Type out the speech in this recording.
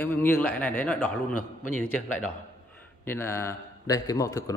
Em nghiêng lại này đấy, nó lại đỏ luôn được, bác nhìn thấy chưa, lại đỏ. Nên là đây cái màu thực của nó.